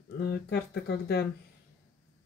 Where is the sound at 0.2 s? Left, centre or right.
Left.